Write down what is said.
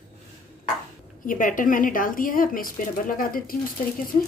ये बैटर मैंने डाल दिया है। अब मैं इस पर रबर लगा देती हूँ इस तरीके से।